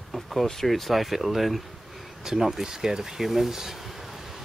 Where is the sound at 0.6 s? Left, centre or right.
Centre.